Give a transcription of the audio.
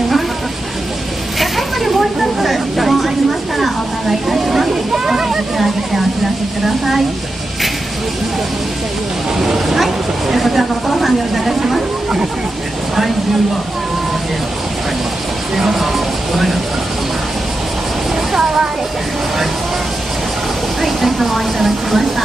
ます。じゃあ最後にもう一つ質問ありましたらお伺いいたします。大きく手を挙げてお知らせください。はい、こちらのお父さんにお伺いします。体重はどれだけ使います。で、また同じだったら。はい、ご質問いただきました。